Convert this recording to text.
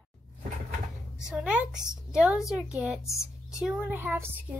So next, Dozer gets 2.5 scoops.